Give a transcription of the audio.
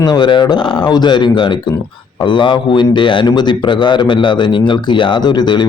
ഔദാര്യം കാണിക്കുന്നു. അള്ളാഹുവിന്റെ അനുമതി പ്രകാരമല്ലാതെ നിങ്ങൾക്ക് യാതൊരു തെളിവും.